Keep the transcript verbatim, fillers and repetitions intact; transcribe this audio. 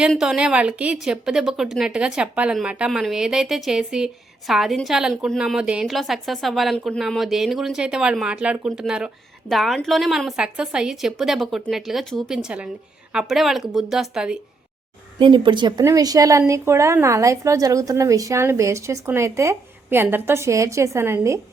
తోనే వాళ్ళకి చెప్పు దెబ్బ కొట్టినట్టుగా చెప్పాలన్నమాట. మనం ఏదైతే చేసి సాధించాలనుకుంటున్నామో, దేంట్లో సక్సెస్ అవ్వాలనుకుంటున్నామో, దేని గురించి అయితే వాళ్ళు మాట్లాడుకుంటున్నారో దాంట్లోనే మనం సక్సెస్ అయ్యి చెప్పు దెబ్బ కొట్టినట్లుగా చూపించాలండి. అప్పుడే వాళ్ళకి బుద్ధి వస్తుంది. నేను ఇప్పుడు చెప్పిన విషయాలన్నీ కూడా నా లైఫ్లో జరుగుతున్న విషయాలను బేస్ చేసుకుని అయితే మీ అందరితో షేర్ చేశానండి.